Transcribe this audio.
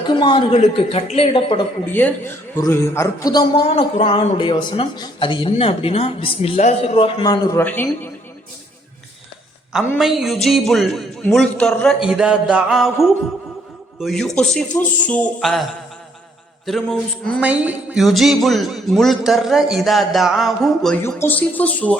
மலக்குமார்களுக்கு கட்டளையிடப்படக்கூடிய ஒரு அற்புதமான குர்ஆனுடைய வசனம். அது என்ன அப்படின்னா, பிஸ்மில்லாஹிர் ரஹ்மானிர் ரஹீம். அம்மை யுஜீபுல் முல்தர்ர இதா தஆஹு வ யுக்ஸிஃபு ஸூஅ. திரும்பவும் அம்மை யுஜீபுல் முல்தர்ர இதா தஆஹு வ யுக்ஸிஃபு ஸூஅ.